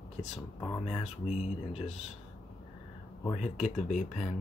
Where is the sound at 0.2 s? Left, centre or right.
Left.